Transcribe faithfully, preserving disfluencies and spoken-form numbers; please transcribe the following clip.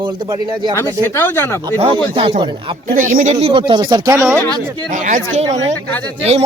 বলতে পারি না যে আপনাদের আমি সেটাও জানাবো, এটাও বলছি। হ্যাঁ, আচ্ছা, কিন্তু ইমিডিয়েটলি করতে হবে স্যার। কেন আজকের আজকে মানে এই।